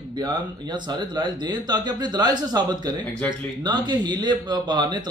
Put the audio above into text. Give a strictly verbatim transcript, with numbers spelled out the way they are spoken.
बयान या सारे दलाइल दें ताकि अपने दलाइल से साबित करें, एग्जैक्टली, ना कि हीले बहाने।